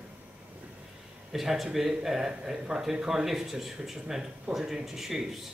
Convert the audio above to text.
It had to be what they call lifted, which was meant to put it into sheaves.